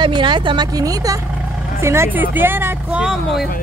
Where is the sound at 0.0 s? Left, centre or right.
Centre.